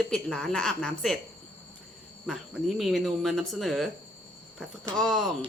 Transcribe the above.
ปิดร้านและอาบน้ำเสร็จ มาวันนี้มีเมนูมานำเสนอ ผัดฟักทอง